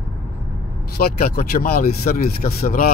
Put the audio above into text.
Svakako će mali servis kad se vrati.